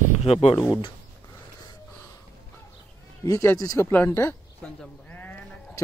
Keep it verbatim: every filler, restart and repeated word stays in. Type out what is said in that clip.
रबड़ वुड, ये क्या चीज़ का प्लांट है?